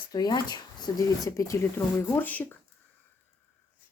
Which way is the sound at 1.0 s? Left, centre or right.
Left.